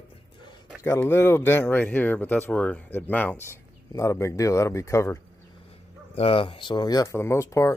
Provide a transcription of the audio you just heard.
It's got a little dent right here, but that's where it mounts. Not a big deal. That'll be covered. So yeah, for the most part,